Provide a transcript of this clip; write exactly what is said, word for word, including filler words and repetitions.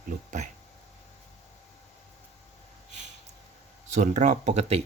หลุดไป ส่วนรอบปกติ